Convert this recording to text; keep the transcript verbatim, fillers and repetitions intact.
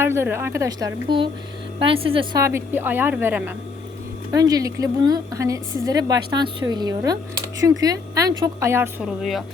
Ayarları arkadaşlar, bu ben size sabit bir ayar veremem. Öncelikle bunu hani sizlere baştan söylüyorum. Çünkü en çok ayar soruluyor.